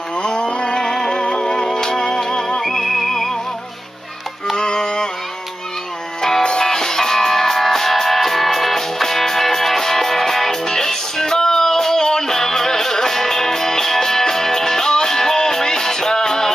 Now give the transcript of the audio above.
It's now or never. Don't hold me tight.